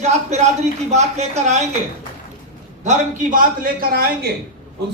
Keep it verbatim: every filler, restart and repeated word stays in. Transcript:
जात बिरादरी की बात लेकर आएंगे, धर्म की बात लेकर आएंगे। उन।